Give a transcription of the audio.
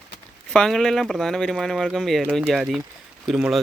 ഭാഗങ്ങളിലെല്ലാം പ്രധാന വരുമാന മാർഗം ഏലവും ജാതിയും കുരുമുളക്.